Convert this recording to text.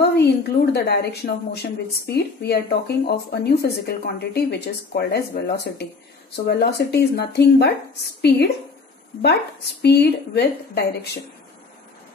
We include the direction of motion with speed, we are talking of a new physical quantity which is called as velocity. So velocity is nothing but speed, but speed with direction.